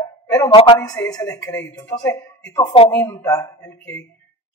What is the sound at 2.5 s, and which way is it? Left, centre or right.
A man's voice, left.